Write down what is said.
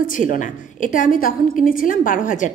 ছিল না। এটা আমি তখন কিনেছিলাম 12,000।